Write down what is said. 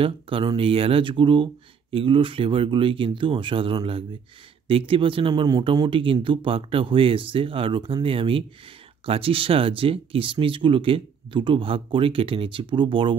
কারণ এই এলাচ গুঁড়ো এগুলোর ফ্লেভারগুলোই কিন্তু অসাধারণ লাগবে। দেখতে পাচ্ছেন আমার মোটামুটি কিন্তু পাকটা হয়ে এসছে। আর ওখান দিয়ে আমি কাঁচির সাহায্যে কিশমিশগুলোকে দুটো ভাগ করে কেটে নিচ্ছি, পুরো বড়।